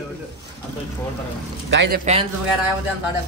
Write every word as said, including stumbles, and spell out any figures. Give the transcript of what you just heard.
Guys fans वगैरह आए होते हैं साडे।